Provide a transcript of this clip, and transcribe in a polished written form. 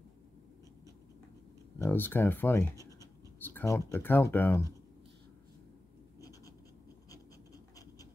That was kind of funny. Let's count the countdown.